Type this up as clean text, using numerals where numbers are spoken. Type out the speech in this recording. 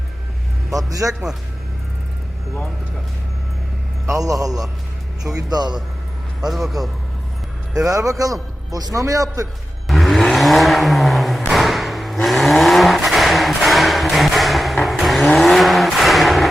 Patlayacak mı? Kulağını tıka. Allah Allah. Çok iddialı. Hadi bakalım. E ver bakalım. Boşuna mı yaptık?